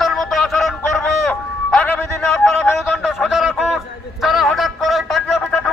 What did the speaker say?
মতো আচরণ করব। আগামী দিনে আপনারা মেরুদণ্ড সোজা রাখুন। যারা হঠাৎ করে পার্টি অফিসে।